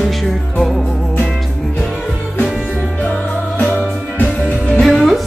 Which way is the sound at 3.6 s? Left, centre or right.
Left.